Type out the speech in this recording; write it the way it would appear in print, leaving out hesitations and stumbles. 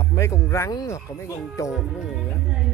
Mấy con rắn hoặc là mấy con chuột mấy người.